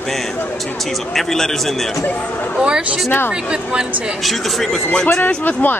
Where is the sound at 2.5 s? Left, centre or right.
Centre.